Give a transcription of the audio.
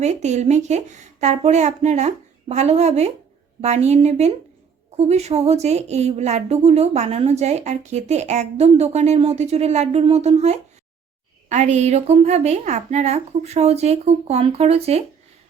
তেল মেখে তারপরে আপনারা ভালোভাবে বানিয়ে নেবেন। খুবই সহজে এই লাড্ডুগুলো বানানো যায় আর খেতে একদম দোকানের মতিচুরের লাড্ডুর মতন হয়। আর এইরকমভাবে আপনারা খুব সহজে খুব কম খরচে